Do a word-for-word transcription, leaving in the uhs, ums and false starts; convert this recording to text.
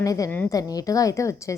అనేది ఎంత నీట్గా అయితే వచ్చేసింది.